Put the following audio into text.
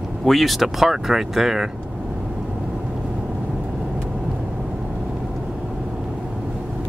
We used to park right there.